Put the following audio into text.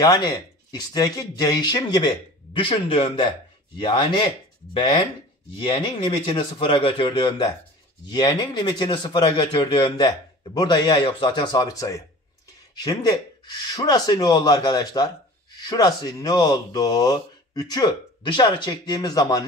Yani x'teki değişim gibi düşündüğümde, yani ben y'nin limitini sıfıra götürdüğümde, y'nin limitini sıfıra götürdüğümde, burada y yok zaten, sabit sayı. Şimdi şurası ne oldu arkadaşlar? Şurası ne oldu? 3'ü dışarı çektiğimiz zaman.